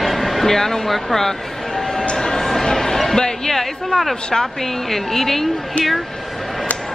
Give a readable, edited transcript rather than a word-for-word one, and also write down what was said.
Yeah, I don't wear Crocs. But yeah, it's a lot of shopping and eating here.